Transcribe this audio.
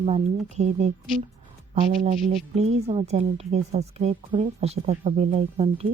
বানিয়ে খেয়ে দেখুন। ভালো লাগলে প্লিজ আমার চ্যানেলটিকে সাবস্ক্রাইব করে পাশে থাকা বেল আইকনটি।